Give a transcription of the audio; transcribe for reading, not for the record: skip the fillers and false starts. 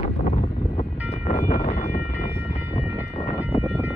(no speech)